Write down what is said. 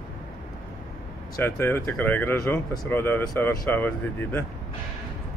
Čia tai jau tikrai gražu, pasirodo visa Varšuvos didybė.